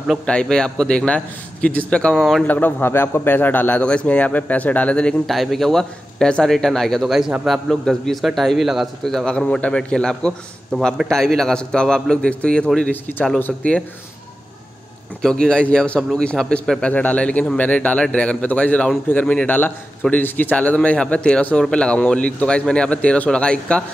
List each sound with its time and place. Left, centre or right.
0.3 s a man's voice: centre
2.1 s speech: centre
2.4 s a man's voice: left
2.8 s a man's voice: left
3.8 s a man's voice: left
5.2 s speech: centre
7.1 s a man's voice: centre
7.7 s a man's voice: centre
9.0 s a man's voice: centre
15.2 s a man's voice: centre
16.4 s a man's voice: centre
16.8 s a man's voice: left
19.1 s a man's voice: left